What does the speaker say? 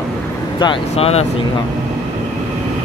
在刷的信号。